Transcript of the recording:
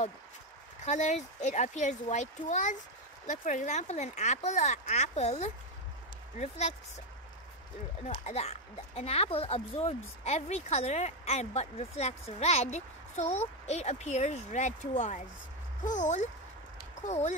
Colors, it appears white to us. Like for example, an apple reflects, no, an apple absorbs every color and but reflects red, so it appears red to us. Coal.